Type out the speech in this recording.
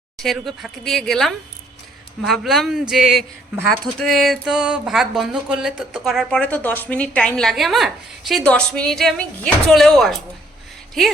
শেরুকে ফাঁকি দিয়ে গেলাম, ভাবলাম যে ভাত হতে তো ভাত বন্ধ করলে তো করার পরে তো 10 মিনিট টাইম লাগে আমার, সেই 10 মিনিটে আমি গিয়ে চলেও আসবো, ঠিক।